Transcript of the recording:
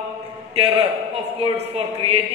Terror of gods for creating.